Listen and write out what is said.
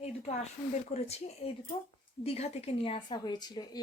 এই দুটো আসন বের করেছি, এই দুটো দীঘা থেকে নিয়ে আসা হয়েছিল। এই।